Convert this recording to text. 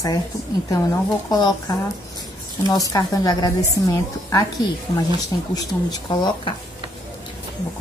Certo? Então, eu não vou colocar o nosso cartão de agradecimento aqui, como a gente tem costume de colocar. Vou